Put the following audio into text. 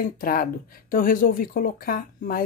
Concentrado. Então, eu resolvi colocar mais.